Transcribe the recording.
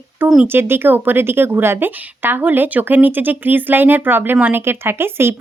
একটু নিচের দিকে ওপরের দিকে ঘুরাবে, তাহলে চোখের নিচে যে ক্রিজ লাইনের প্রবলেম অনেকের থাকে সেই।